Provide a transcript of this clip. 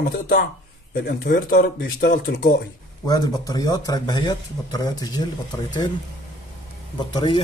ما تقطع الانفرتر بيشتغل تلقائي. وادي البطاريات راكبه اهيت، بطاريات الجل، بطاريتين، بطارية.